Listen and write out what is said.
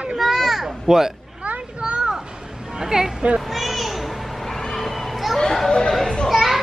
What? Okay.